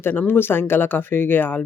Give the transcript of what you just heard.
ಮತ್ತು ನಮಗೂ ಸಾಯಂಕಾಲ ಕಾಫಿಗೆ ಹಾಲು.